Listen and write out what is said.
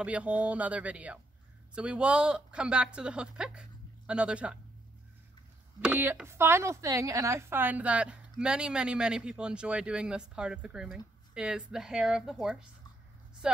Be a whole nother video. So we will come back to the hoof pick another time. The final thing, and I find that many, many, many people enjoy doing this part of the grooming, is the hair of the horse.